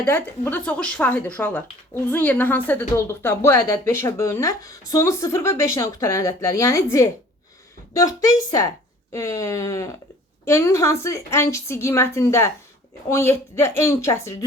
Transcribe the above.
Ədəd, burada çoxu şifahidir uşaqlar. Ulduzun yerinə hansı ədəd olduqda bu ədəd 5-ə bölünər. Sonu 0 və 5 ilə qutaran ədədlər, yəni C. 4-də isə n-in hansı ən kiçik qiymətində 17-də n kəsiri.